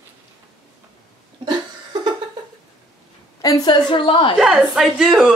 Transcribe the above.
And says her line. Yes, I do.